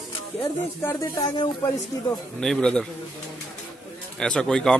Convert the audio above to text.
कर दे टांगे ऊपर इसकी तो। नहीं ब्रदर, ऐसा कोई काम।